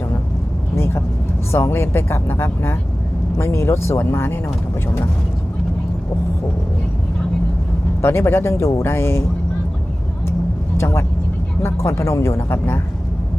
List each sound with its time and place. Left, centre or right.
1.5 s speech: left
8.0 s speech: left
10.8 s speech: left